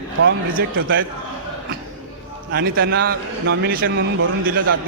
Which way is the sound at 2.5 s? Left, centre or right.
Right.